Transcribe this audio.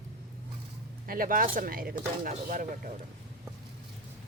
நல்ல வாசமாக இருக்குது தேங்காய் பூ வறுபட்ட உடனே.